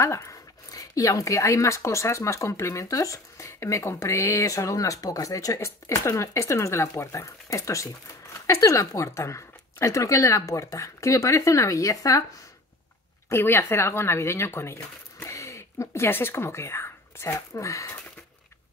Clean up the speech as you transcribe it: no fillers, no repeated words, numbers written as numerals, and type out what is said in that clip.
Y aunque hay más cosas, más complementos, me compré solo unas pocas. De hecho, esto no es de la puerta. Esto sí. Esto es la puerta. El troquel de la puerta. Que me parece una belleza. Y voy a hacer algo navideño con ello. Y así es como queda. O sea,